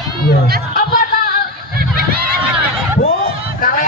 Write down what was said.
Iya. Apa ta? Bu, kali.